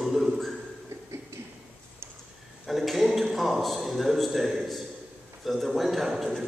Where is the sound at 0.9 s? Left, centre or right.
Right.